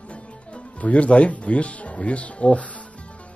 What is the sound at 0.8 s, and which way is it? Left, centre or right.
A man's voice, left.